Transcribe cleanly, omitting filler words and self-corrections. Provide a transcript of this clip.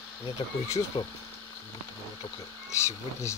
У меня такое чувство, как будто бы мы только сегодня.